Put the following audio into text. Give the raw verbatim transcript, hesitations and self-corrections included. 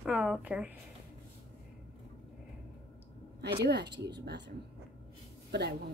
Oh, okay. I do have to use the bathroom, but I won't.